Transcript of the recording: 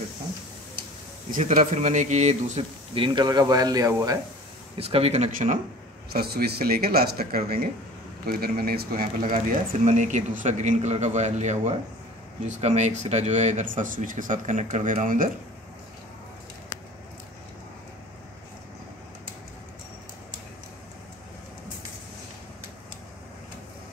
इसी तरह फिर मैंने एक ये दूसरे ग्रीन कलर का वायर लिया हुआ है, इसका भी कनेक्शन हम फर्स्ट स्विच से लेके लास्ट तक कर देंगे। तो इधर मैंने इसको यहाँ पर लगा दिया है। फिर मैंने एक ये दूसरा ग्रीन कलर का वायर लिया हुआ है, जिसका मैं एक सिरा जो है इधर फर्स्ट स्विच के साथ कनेक्ट कर दे रहा हूँ इधर।